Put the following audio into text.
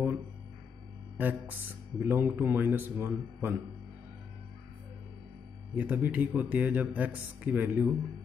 All x belong to -1 1। ये तभी ठीक होती है जब x की वैल्यू।